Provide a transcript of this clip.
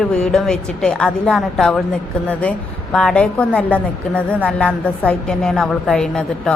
വീടും വെച്ചിട്ട് അതിലാണ് കേട്ടോ അവൾ നിൽക്കുന്നത്. വാടകയ്ക്കൊന്നല്ല നിൽക്കുന്നത്, നല്ല അന്തസ്സായിട്ട് തന്നെയാണ് അവൾ കഴിയുന്നത് കേട്ടോ.